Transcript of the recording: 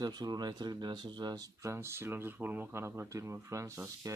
Solo Nitric Friends, Silonjur Polmo Khanapara Tirma friends. আজকে।